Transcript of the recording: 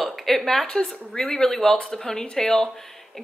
It matches really, really well to the ponytail.